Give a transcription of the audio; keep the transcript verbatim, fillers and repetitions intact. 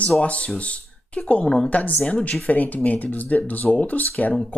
Ósseos, que, como o nome está dizendo, diferentemente dos, dos outros, que eram